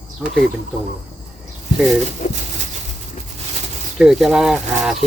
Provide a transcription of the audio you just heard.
เขาซื้อเป็นโต ซื้อจะละ50